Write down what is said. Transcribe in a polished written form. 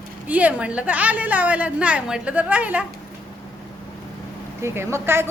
ये म्हटलं तर आले लावायला, नाही म्हटलं तर राहिला. ठीक आहे, मग काय?